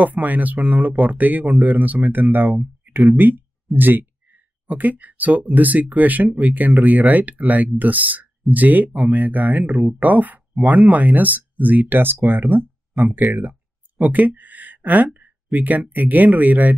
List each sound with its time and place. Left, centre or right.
0.0 s speech: right
2.8 s a sound: right
3.2 s speech: right